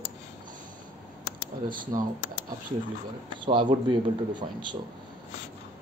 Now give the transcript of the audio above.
It is now absolutely correct. So I would be able to define. So.